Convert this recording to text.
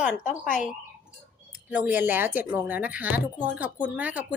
ก่อนต้องไป โรงเรียนแล้ว7 โมงแล้วนะคะ ทุกคนขอบคุณมากขอบคุณ